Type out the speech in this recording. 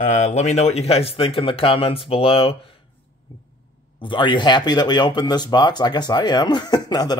Let me know what you guys think in the comments below. Are you happy that we opened this box? I guess I am, now that